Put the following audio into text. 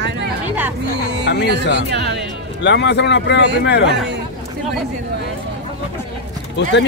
Camisa. Le vamos a hacer una prueba primero. Usted.